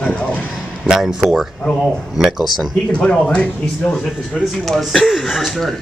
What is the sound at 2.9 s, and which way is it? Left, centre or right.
Speech, left.